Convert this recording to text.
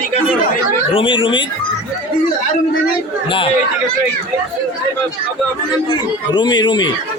রুমি, রুমি না, রুমি, রুমি।